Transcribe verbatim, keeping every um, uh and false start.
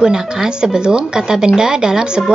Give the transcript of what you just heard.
Gunakan sebelum kata benda dalam sebuah.